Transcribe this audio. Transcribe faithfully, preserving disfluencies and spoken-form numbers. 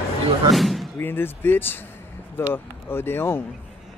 We in this bitch, the Odeon.